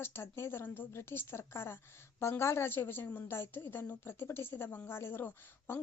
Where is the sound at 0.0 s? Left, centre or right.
Left.